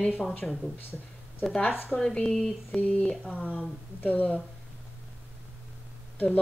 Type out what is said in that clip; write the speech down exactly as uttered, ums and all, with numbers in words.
Many functional groups. So that's gonna be the, um, the, the